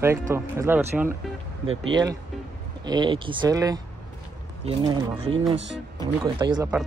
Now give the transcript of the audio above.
Perfecto, es la versión de piel EXL. Tiene los rines. El único detalle es la parte